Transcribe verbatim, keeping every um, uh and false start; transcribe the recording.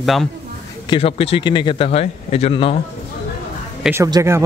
দাম, কি সব কিছুই কিনে খেতে হয়, এজন্য এইসব জায়গায়।